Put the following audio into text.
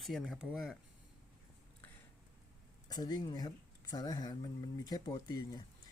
เซียมครับ เพราะว่าสดิ้งนะครับสารอาหารมันมีแค่โปรตีนไง